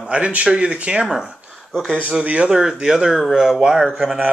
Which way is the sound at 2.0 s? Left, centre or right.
Right.